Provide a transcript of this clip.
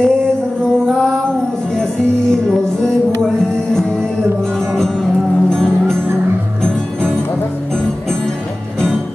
Les rogamos que así los devuelva.